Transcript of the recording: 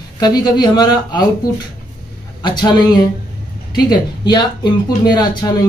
कभी कभी हमारा आउटपुट अच्छा नहीं है, ठीक है, या इनपुट मेरा अच्छा नहीं।